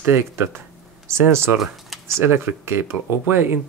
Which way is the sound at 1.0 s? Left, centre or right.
Right.